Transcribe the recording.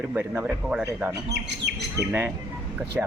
വരുന്നവരൊക്കെ വളരെ ഇതാണ്. പിന്നെ പക്ഷേ.